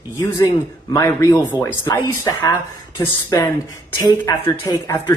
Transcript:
Using my real voice. I used to have to spend take after take after